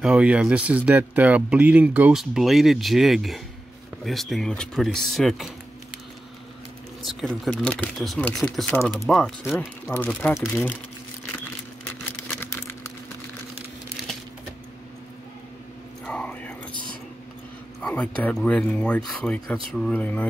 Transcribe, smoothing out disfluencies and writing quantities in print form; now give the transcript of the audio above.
Oh yeah, this is that Bleeding Ghost bladed jig. This thing looks pretty sick. Let's get a good look at this. I'm gonna take this out of the box here, out of the packaging. Oh yeah, I like that red and white flake. That's really nice.